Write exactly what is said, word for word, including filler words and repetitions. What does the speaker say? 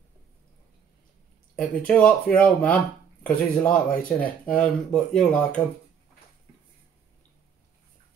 It'd be too hot for your old man, because he's a lightweight, isn't he? Um, but you'll like 'em.